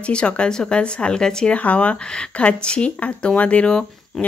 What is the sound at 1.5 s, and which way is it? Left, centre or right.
Speech, left.